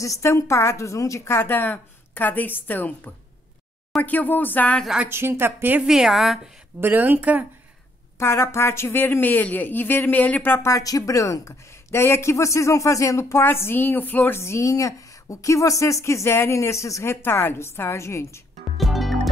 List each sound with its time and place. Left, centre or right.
0.0 s a woman's voice: left; by 4.8 s centre
5.0 s a woman's voice: right
5.9 s a woman's voice: centre
6.8 s a woman's voice: right
8.2 s a woman's voice: left
10.7 s a woman's voice: left
14.4 s a woman's voice: left
18.8 s music: centre